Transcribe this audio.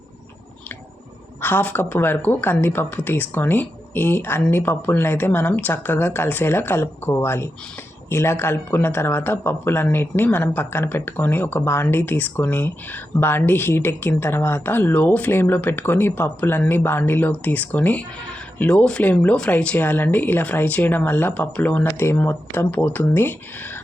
Half cup వరకు కందిపప్పు తీసుకొని ఈ అన్ని పప్పులను అయితే మనం చక్కగా కలిసేలా కలుపుకోవాలి. ఇలా కలుపుకున్న తర్వాత పప్పులన్నిటిని మనం పక్కన పెట్టుకొని ఒక బాండీ తీసుకొని బాండీ హీట్ ఎక్కిన తర్వాత లో ఫ్లేమ్లో పెట్టుకొని పప్పులన్నీ బాండీలోకి తీసుకొని లో ఫ్లేమ్లో ఫ్రై చేయాలండి. ఇలా ఫ్రై చేయడం వల్ల పప్పులో ఉన్న తేమ మొత్తం పోతుంది.